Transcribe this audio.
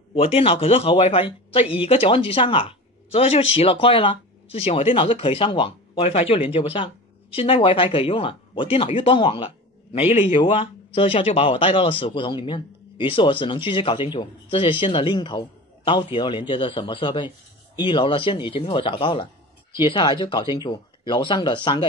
我电脑可是和 WiFi 在一个交换机上啊，这就奇了怪了。之前我电脑是可以上网，WiFi 就连接不上，现在 WiFi 可以用了，我电脑又断网了，没理由啊！这下就把我带到了死胡同里面。于是我只能继续搞清楚这些线的另头到底都连接着什么设备。一楼的线已经被我找到了，接下来就搞清楚楼上的三个。